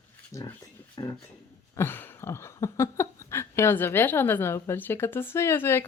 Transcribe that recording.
A ty, a ty. O. I on zawiesza, ona znowu patrzcie, jaka to Jezu, jak